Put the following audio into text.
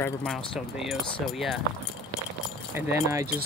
Milestone videos, so yeah. And then I just